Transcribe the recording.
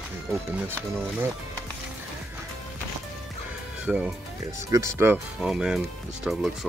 Open this one on up. So it's good stuff. Oh man, this stuff looks so